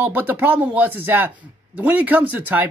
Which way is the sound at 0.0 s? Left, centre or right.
Right.